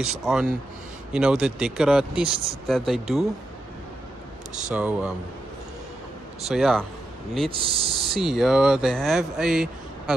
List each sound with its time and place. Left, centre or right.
0.0 s speech: centre
4.6 s speech: centre
6.5 s speech: centre
7.4 s speech: centre
8.1 s speech: centre